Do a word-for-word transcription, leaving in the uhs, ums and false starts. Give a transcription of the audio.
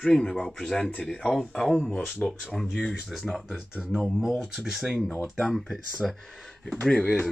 Extremely well presented. It al almost looks unused. There's not there's, there's no mold to be seen, no damp. It's uh, it really is.